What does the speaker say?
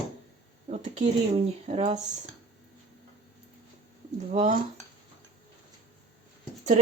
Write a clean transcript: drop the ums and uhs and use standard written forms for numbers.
Отакі рівні. Раз, два, три.